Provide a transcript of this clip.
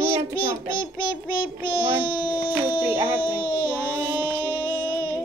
We have to count them. Beep, beep, beep, beep. 1, 2, 3. I have 3. 1, 2,